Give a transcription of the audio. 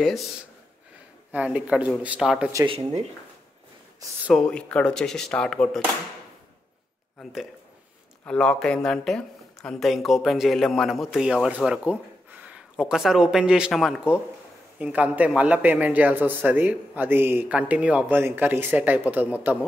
Yes, and ఇక్కడ చూడు start వచ్చేసింది. సో ఇక్కడ వచ్చేసి స్టార్ట్ కొట్టొచ్చు, అంతే. లాక్ అయిందంటే అంతే, ఇంక ఓపెన్ చేయలేం మనము 3 అవర్స్ వరకు. ఒక్కసారి ఓపెన్ చేసినాం అనుకో ఇంక అంతే, మళ్ళీ పేమెంట్ చేయాల్సి వస్తుంది, అది కంటిన్యూ అవ్వదు, ఇంకా రీసెట్ అయిపోతుంది మొత్తము.